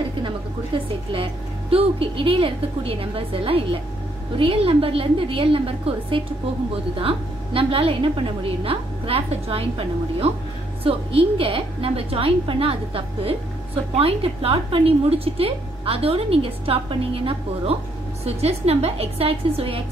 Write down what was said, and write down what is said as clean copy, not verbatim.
இருக்கு நமக்கு கொடுத்த செட்ல 2க்கு இடையில இருக்கக்கூடிய நம்பர்ஸ் எல்லாம் இல்ல. ரியல் நம்பர்ல இருந்து ரியல் நம்பருக்கு ஒரு செட் போகும்போது தான் நம்மளால என்ன பண்ண முடியும்னா கிராஃபை ஜாயின் பண்ண முடியும். ஸோ இங்க நம்ம ஜாயின் பண்ணா அது தப்பு. ஸோ பாயிண்ட்டை பிளாட் பண்ணி முடிச்சுட்டு அதோட நீங்க ஸ்டாப் பண்ணீங்கன்னா போறோம். ஸோ ஜஸ்ட் நம்ம X axis Y.